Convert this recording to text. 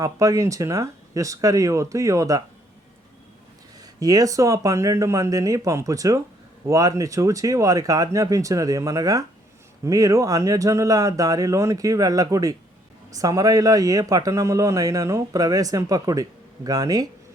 అప్పగించిన ఇస్కరియోతు యూదా. యేసు ఆ 12 మందిని పంపుచు వారిని చూచి వారికి ఆజ్ఞాపించినది ఏమనగా, మీరు అన్యజనుల దారిలోనికి వెళ్ళకుడి, సమరయుల ఏ పట్టణములోనైనను ప్రవేశింపకుడి. గాని.